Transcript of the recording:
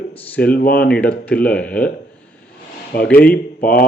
செல்வானிடத்தில் பகை.